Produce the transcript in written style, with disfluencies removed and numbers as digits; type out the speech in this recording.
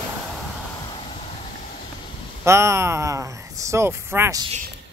Ah, it's so fresh.